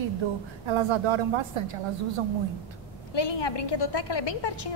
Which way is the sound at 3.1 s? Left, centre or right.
Left.